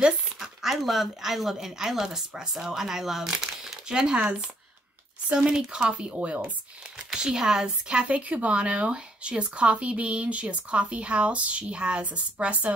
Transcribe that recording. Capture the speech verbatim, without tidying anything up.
This, I love, I love, and I love espresso, and I love, Jen has so many coffee oils. She has Cafe Cubano, she has Coffee Bean, she has Coffee House, she has espresso.